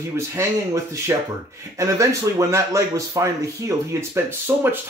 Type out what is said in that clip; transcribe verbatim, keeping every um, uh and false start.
He was hanging with the shepherd. And eventually, when that leg was finally healed, he had spent so much